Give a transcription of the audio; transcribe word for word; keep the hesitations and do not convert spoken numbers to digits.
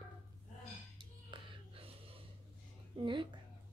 Neck.